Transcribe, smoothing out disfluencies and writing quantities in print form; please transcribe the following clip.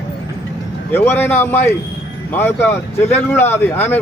ఎవరైనా అమ్మాయి, మా యొక్క చెల్లెలు కూడా అది ఆమె.